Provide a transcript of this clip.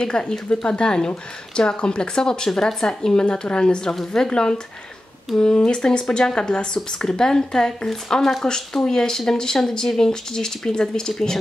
Ich wypadaniu. Działa kompleksowo, przywraca im naturalny, zdrowy wygląd. Jest to niespodzianka dla subskrybentek. Więc ona kosztuje 79,35 za 250